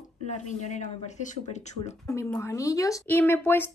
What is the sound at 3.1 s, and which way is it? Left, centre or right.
Speech, left.